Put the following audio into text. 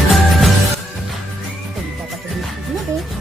Kung papatuloy.